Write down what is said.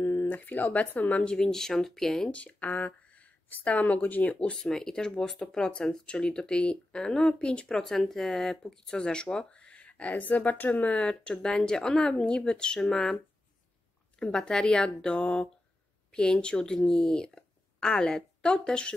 Na chwilę obecną mam 95, a wstałam o godzinie 8 i też było 100%, czyli do tej, no 5% póki co zeszło. Zobaczymy, czy będzie. Ona niby trzyma bateria do 5 dni, ale to też.